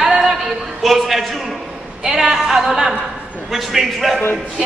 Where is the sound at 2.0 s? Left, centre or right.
Centre.